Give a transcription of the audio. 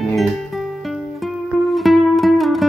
Ні.